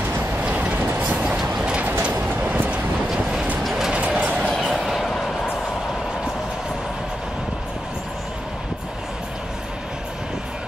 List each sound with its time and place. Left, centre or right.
0.4 s train: right
3.1 s vehicle: centre
3.9 s vehicle: right
4.5 s a sound: centre